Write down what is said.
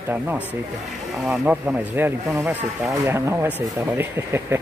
Não aceita. A nota tá mais velha, então não vai aceitar. E ela não vai aceitar, olha.